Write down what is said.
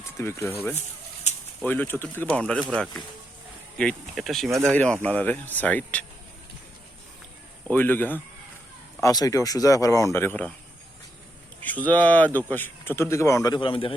বিক্রয় হবে। ওইলো চতুর্দিকে বাউন্ডারি করা কি গেট, একটা সীমা দেখাইলাম আপনারা সাইড। ওই লগা আর সাইডে সোজা একবার বাউন্ডারি করা, সোজা চতুর্দিকে বাউন্ডারি করা আমি দেখাই।